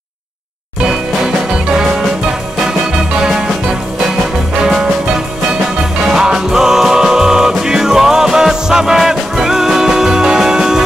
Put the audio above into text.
I loved you all the summer through.